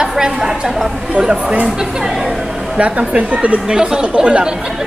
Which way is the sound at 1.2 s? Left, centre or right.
Right.